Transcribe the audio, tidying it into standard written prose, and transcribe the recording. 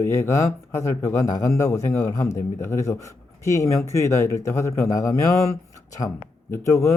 얘가 화살표가 나간다고 생각을 하면 됩니다. 그래서 P이면 Q이다 이럴 때 화살표가 나가면 참, 이쪽은.